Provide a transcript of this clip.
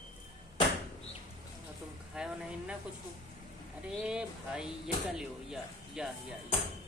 तुम खायो नहीं ना कुछ? अरे भाई, ये का लियो, या।